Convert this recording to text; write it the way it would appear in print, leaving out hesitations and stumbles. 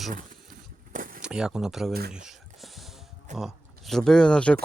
Як воно правильніше. О, зробив я на три.